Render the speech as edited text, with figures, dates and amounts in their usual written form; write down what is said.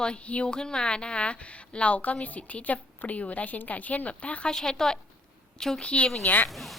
ฮิลขึ้นมานะคะ เราก็มีสิทธิ์ที่จะปลิวได้เช่นกัน เช่นแบบถ้าเขาใช้ตัว ชูครีมอย่างเงี้ย